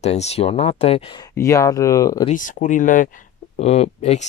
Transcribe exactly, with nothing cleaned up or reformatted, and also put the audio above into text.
Tensionate, iar riscurile există.